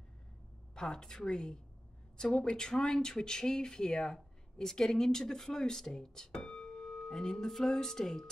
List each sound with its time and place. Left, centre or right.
0.7 s speech: centre